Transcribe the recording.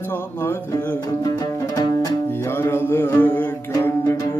Tutamadım yaralı gönlümü.